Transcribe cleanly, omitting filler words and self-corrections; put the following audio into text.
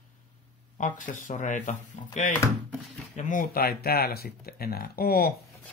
Aksessoreita, okei. Ja muuta ei täällä sitten enää oo.